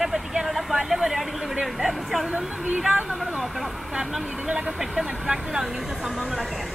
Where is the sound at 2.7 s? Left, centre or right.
Centre.